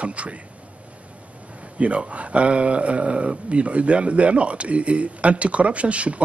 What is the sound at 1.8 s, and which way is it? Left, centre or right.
Speech, right.